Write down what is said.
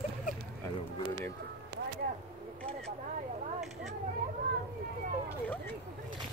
Ah, non vedo niente.